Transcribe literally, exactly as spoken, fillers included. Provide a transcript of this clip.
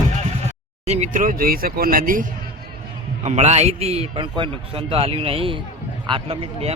મિત્રો, જોઈ શકો નદી હમણાં આવી હતી, પણ કોઈ નુકસાન તો આલ્યું નહીં. આટલો મેં ડેમ.